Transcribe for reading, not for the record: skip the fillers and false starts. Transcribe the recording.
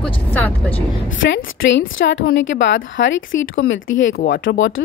कुछ 7 बजे। Friends, train start होने के बाद हर एक सीट को मिलती है एक वाटर बॉटल।